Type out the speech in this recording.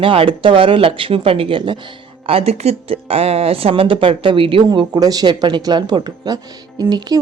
அடுத்த வாரம் லக்ஷ்மி பண்டிகையில் அதுக்கு சம்மந்தப்பட்ட வீடியோ உங்கள் கூட ஷேர் பண்ணிக்கலான்னு போட்டிருக்கேன். இன்றைக்கி.